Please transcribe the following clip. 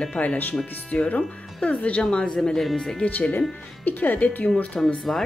Paylaşmak istiyorum. Hızlıca malzemelerimize geçelim. 2 adet yumurtamız var.